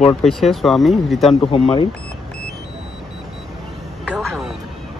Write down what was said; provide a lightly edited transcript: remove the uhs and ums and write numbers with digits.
ওপৰত পাইছে। চ' আমি return to home মাৰিম। Go home.